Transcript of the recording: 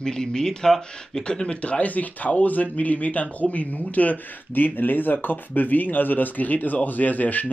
Millimeter. Wir können mit 30.000 Millimetern pro Minute den Laserkopf bewegen. Also das Gerät ist auch sehr, sehr schnell.